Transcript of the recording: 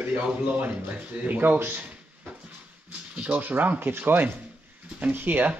The old lining left here. It goes around, keeps going. And here.